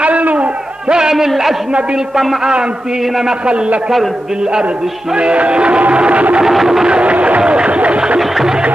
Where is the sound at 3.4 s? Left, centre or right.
Right.